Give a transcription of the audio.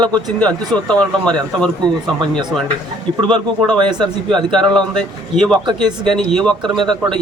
వచ్చింది అంతు చూస్తాం అనడం మరి ఎంతవరకు సమంజసం అండి? ఇప్పటి వరకు కూడా వైఎస్ఆర్సీపీ అధికారంలో ఉంది. ఏ ఒక్క కేసు కానీ ఏ ఒక్కరి మీద కూడా.